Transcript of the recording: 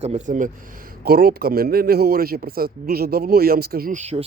Цими коробками. Не говорячи про це дуже давно, я вам скажу, що.